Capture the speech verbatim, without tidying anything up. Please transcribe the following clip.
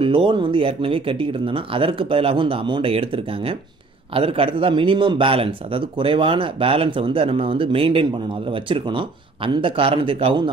Loan வந்து ஏற்கனவே கட்டிக்கிட்டு இருந்தோம்னா அதற்கு பதிலாகவும் இந்த அமௌண்ட்டை எடுத்திருக்காங்க. அதற்கு அடுத்ததாக மினிமம் பேலன்ஸ், அதாவது குறைவான பேலன்ஸை வந்து நம்ம வந்து மெயின்டைன் பண்ணணும், அதில் வச்சுருக்கணும். அந்த காரணத்திற்காகவும் இந்த.